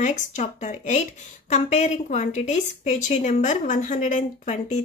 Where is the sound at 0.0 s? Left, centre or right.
Left.